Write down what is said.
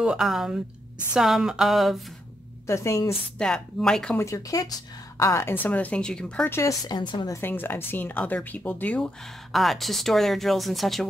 Some of the things that might come with your kit, and some of the things you can purchase, and some of the things I've seen other people do to store their drills in such a